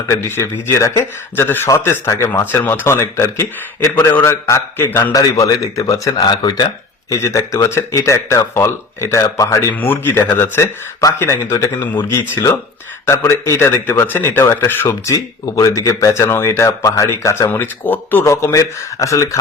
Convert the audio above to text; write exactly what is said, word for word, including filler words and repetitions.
একটা ডিশে ভিজিয়ে রাখে যাতে সতেজ থাকে, মাছের মতো অনেকটা আর কি। এরপরে ওরা আখকে গান্ডারি বলে, দেখতে পাচ্ছেন আখ ওইটা। এই যে দেখতে পাচ্ছেন এটা একটা ফল, এটা পাহাড়ি মুরগি দেখা যাচ্ছে, পাখি না কিন্তু, এটা কিন্তু মুরগিই ছিল। তারপরে এইটা দেখতে পাচ্ছেন, এটাও একটা সবজি, উপরের দিকে পেঁচানো, এটা পাহাড়ি কাঁচামরিচ, কত রকমের আসলে।